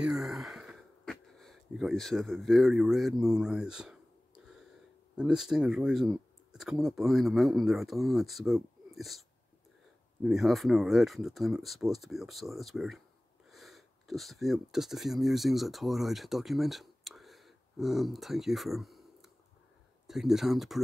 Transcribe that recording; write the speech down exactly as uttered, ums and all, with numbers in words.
Here, you got yourself a very red moonrise. And this thing is rising, it's coming up behind a mountain there. I don't know, it's about, it's nearly half an hour late from the time it was supposed to be up, so that's weird. Just a few, just a few musings I thought I'd document. Um, thank you for taking the time to